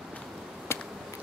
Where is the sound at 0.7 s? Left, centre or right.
Left.